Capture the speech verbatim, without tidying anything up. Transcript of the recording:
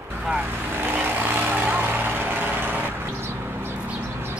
All right.